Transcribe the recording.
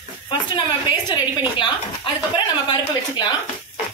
First நம்ம பேஸ்ட்டை ready பண்ணிக்கலாம். அதுக்கப்புறம் நம்ம பருப்பு வச்சுக்கலாம்.